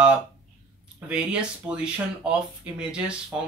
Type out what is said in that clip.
Various position of images formed.